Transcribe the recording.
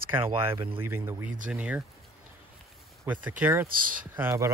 That's kind of why I've been leaving the weeds in here with the carrots, but